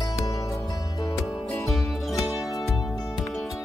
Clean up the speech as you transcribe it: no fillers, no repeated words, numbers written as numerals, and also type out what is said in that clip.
(no speech)